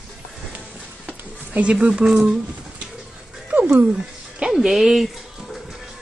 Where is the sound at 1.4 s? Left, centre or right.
Right.